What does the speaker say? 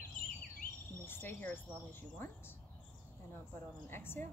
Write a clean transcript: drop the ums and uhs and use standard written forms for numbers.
You may stay here as long as you want, but on an exhale,